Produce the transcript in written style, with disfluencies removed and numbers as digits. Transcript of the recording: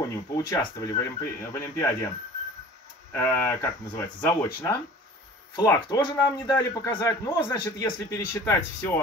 Поучаствовали в Олимпиаде, как называется, заочно. Флаг тоже нам не дали показать, но, значит, если пересчитать все.